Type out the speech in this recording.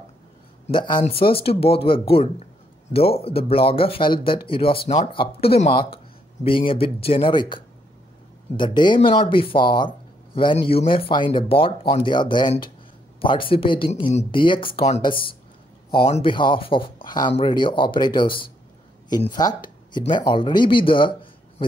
The answers to both were good, though the blogger felt that it was not up to the mark, being a bit generic. The day may not be far when you may find a bot on the other end participating in DX contests on behalf of ham radio operators. In fact, it may already be there.